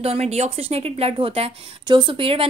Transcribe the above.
दोनों में deoxygenated blood होता है। जो सुपीरियर।